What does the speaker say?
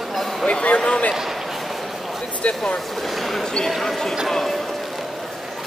Wait for your moment. Then stiff arm.